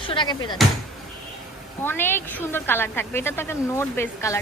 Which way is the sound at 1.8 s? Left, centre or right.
Centre.